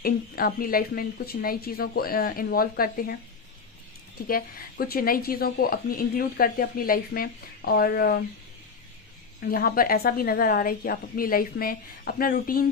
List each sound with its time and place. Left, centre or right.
0.0 s a woman's voice: left
4.3 s a woman's voice: left
9.4 s a woman's voice: left